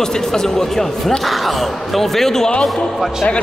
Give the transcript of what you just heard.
Gostei de fazer um gol aqui, ó. Então veio do alto, pega.